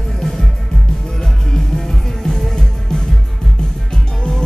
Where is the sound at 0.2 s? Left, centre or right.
Centre.